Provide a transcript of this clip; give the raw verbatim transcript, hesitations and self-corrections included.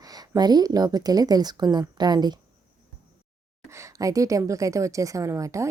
మరి లోపలికి వెళ్ళి తెలుసుకుందాం రాండి. అయితే ఈ టెంపుల్కి అయితే వచ్చేసామన్నమాట.